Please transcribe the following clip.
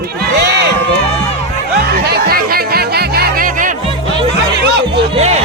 แข่ง แข่ง แข่ง แข่ง แข่ง แข่ง แข่ง